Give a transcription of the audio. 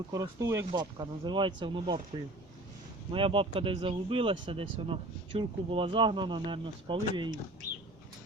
Використовую як бабка, називається воно бабкою. Моя бабка десь загубилася, десь вона в чурку була загнана, наверно, спалив я її.